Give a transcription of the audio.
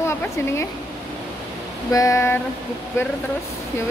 Apa jenenge? Bar bukber terus ya.